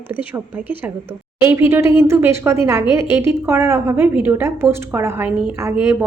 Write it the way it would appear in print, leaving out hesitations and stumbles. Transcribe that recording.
আপনাদের সবাইকে স্বাগত। এই ভিডিওটা কিন্তু বেশ কদিন আগের, এডিট করার অভাবে ভিডিওটা পোস্ট করা হয়নি। আগে।